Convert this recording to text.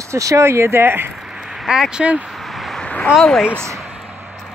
To show you that action always.